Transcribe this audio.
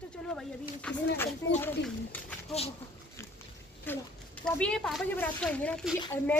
तो चलो भाई अभी इसमें चलते हैं। चलो तो अभी ये पापा जब रात को आएंगे ना तो ये मैं।